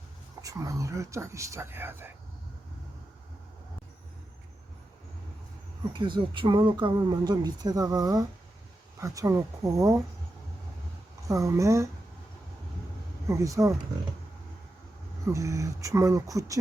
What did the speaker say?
주머니를 짜기 시작해야 돼. 이렇게 해서 주머니감을 먼저 밑에다가 받쳐놓고, 그 다음에 여기서 이제 주머니 구찌.